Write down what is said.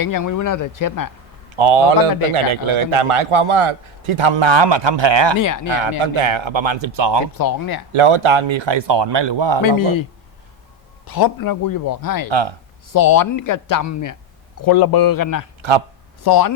ยังไม่รู้น่าแต่เช็ดน่ะ อ๋อเริ่มตั้งแต่เด็กเลย แต่หมายความว่าที่ทำน้ำอ่ะทำแผล เนี่ย ตั้งแต่ประมาณ 12 12เนี่ย แล้วอาจารย์มีใครสอนไหมหรือว่า ไม่มี ท็อปนะกูจะบอกให้ อ่า สอนกับจำเนี่ย คนละเบอร์กันนะ ครับ สอน